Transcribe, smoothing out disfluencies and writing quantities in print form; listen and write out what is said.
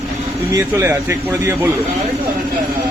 তুই নিয়ে চলে যা, চেক করে দিয়ে বললো।